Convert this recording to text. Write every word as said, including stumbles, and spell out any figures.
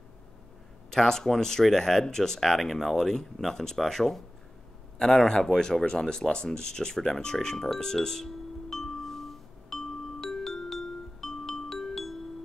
Task one is straight ahead, just adding a melody, nothing special. And I don't have voiceovers on this lesson, just, just for demonstration purposes.